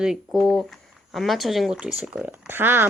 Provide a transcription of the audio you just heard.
있고 안 맞춰진 것도 있을 거예요. 다.